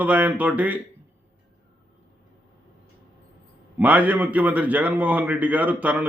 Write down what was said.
సంప్రదాయంతో మాజీ ముఖ్యమంత్రి జగన్మోహన్ రెడ్డి గారు తనను